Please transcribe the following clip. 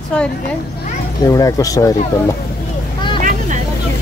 100 रुपियाँ। एउटाको 100 रुपियाँ। ल।